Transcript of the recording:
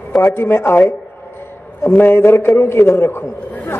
Party में आए। मैं इधर करूं कि इधर रखूं?